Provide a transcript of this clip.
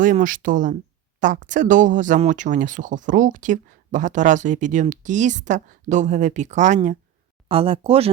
Штолен. Так, це довго замочування сухофруктів, багаторазовий підйом тіста, довге випікання. Але кожен